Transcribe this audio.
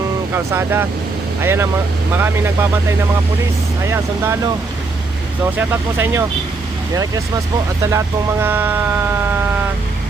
Kalsada. Ayan ang maraming nagbabantay ng mga pulis. Ayan, sundalo. So, shout out po sa inyo. Merry Christmas po at sa lahat pong mga